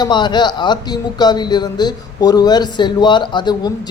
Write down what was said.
அதிமுகவிலிருந்து ஒருவர் செல்வார். அதுவும்.